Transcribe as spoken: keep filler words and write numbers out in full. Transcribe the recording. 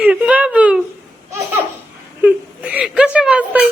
बाबू, कसे वाजतंय.